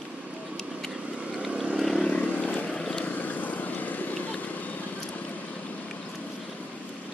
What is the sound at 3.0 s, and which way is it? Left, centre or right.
Vehicle, left.